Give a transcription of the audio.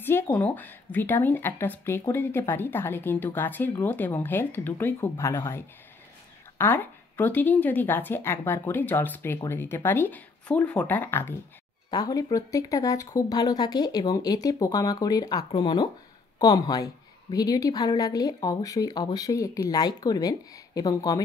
যে কোনো ভিটামিন একটা স্প্রে করে দিতে পারি, তাহলে কিন্তু গাছের গ্রোথ এবং হেলথ দুটোই খুব ভালো হয়। আর প্রতিদিন যদি গাছে একবার করে জল স্প্রে করে দিতে পারি ফুল ফোটার আগে, তাহলে প্রত্যেকটা গাছ খুব ভালো থাকে এবং এতে পোকামাকড়ের আক্রমণও কম হয়। ভিডিওটি ভালো লাগলে অবশ্যই অবশ্যই একটি লাইক করবেন এবং কমেন্ট।